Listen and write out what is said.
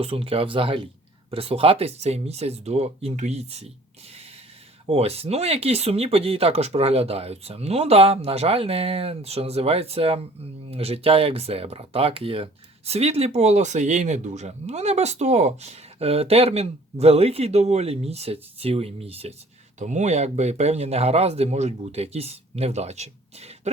Стосунки, а взагалі. Прислухатись в цей місяць до інтуїції. Ось, ну, якісь сумні події також проглядаються. Ну да, на жаль, не, що називається, життя як зебра. Так, є світлі полоси, є й не дуже. Ну, не без того. Термін великий доволі, місяць, цілий місяць. Тому якби певні негаразди можуть бути, якісь невдачі.